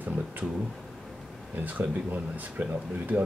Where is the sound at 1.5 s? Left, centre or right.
Right.